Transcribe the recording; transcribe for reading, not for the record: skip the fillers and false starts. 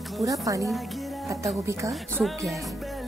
पूरा पानी पत्ता गोभी का सूख गया है।